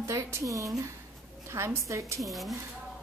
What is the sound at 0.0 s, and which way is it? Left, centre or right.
A woman's voice, right.